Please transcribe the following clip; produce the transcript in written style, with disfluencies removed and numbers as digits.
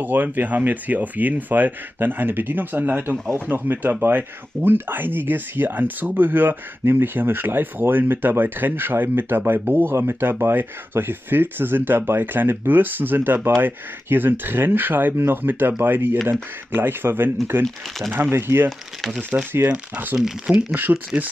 Räumt. Wir haben jetzt hier auf jeden Fall dann eine Bedienungsanleitung auch noch mit dabei und einiges hier an Zubehör, nämlich hier haben wir Schleifrollen mit dabei, Trennscheiben mit dabei, Bohrer mit dabei, solche Filze sind dabei, kleine Bürsten sind dabei, hier sind Trennscheiben noch mit dabei, die ihr dann gleich verwenden könnt. Dann haben wir hier, was ist das hier? Ach, so ein Funkenschutz ist